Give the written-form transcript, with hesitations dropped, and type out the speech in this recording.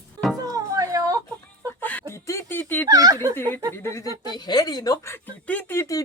무서워요. 띠띠띠띠띠띠띠띠띠띠띠 해리노 띠띠띠띠.